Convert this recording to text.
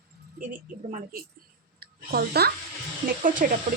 ఇది ఇప్పుడు మనకి కొలత నెక్ వచ్చేటప్పుడు.